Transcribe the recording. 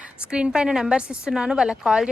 Screen పైన numbers ఇస్తున్నాను, వాళ్ళకి కాల్.